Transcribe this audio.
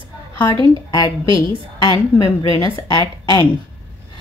Hardened at base and membranous at end.